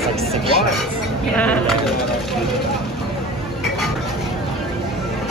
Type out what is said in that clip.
Like 6 shots. Yeah.